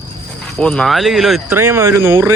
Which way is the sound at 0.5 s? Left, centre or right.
Centre.